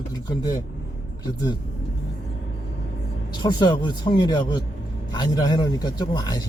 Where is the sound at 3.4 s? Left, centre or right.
Centre.